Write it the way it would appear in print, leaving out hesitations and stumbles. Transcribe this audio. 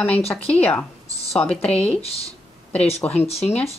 Novamente aqui, ó, sobe 3, 3 correntinhas.